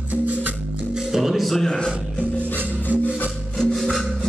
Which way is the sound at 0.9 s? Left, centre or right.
Centre.